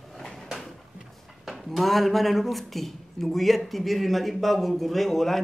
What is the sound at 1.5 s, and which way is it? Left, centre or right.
Speech, centre.